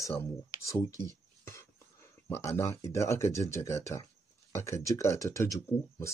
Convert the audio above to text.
Samu sauƙi. Ma'ana idan aka jajjaga ta, aka jiƙa ta ta jiƙu.